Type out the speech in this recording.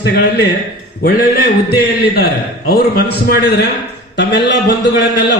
ಸಂಸ್ಥೆಗಳಲ್ಲಿ ಒಳ್ಳೊಳ್ಳೆ ಹುದ್ದೆಯಲ್ಲಿದ್ದಾರೆ. ಅವರು ಮನಸ್ಸು ಮಾಡಿದ್ರೆ ತಮ್ಮೆಲ್ಲ ಬಂಧುಗಳನ್ನೆಲ್ಲ.